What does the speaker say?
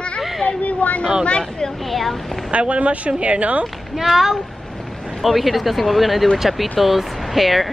We want a mushroom hair. I want a mushroom hair, no? No. Over here discussing what we're gonna do with Chapito's hair.